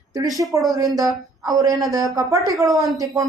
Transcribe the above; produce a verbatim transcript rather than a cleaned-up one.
ತಿಳಿಸಿಕೊಡೋದ್ರಿಂದ ಅವ್ರೇನದ ಕಪಟಿಗಳು ಅಂತ ತಿಳ್ಕೊಂಡು.